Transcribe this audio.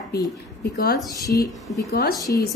Happy because she is.